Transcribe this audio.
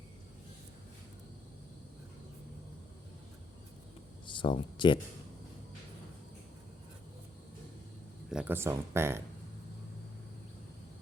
27 แล้วก็ 28